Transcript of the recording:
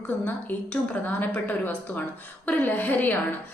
ഏറ്റവും പ്രധാനപ്പെട്ട ഒരു വസ്തുവാണ്, ഒരു ലഹരിയാണ്.